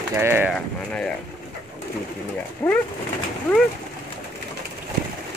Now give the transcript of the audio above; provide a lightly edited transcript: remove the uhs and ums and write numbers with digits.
Saya ya, mana ya? Di sini ya.